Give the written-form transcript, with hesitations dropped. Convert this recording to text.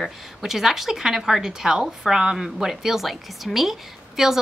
Which is actually kind of hard to tell from what it feels like, because to me, it feels a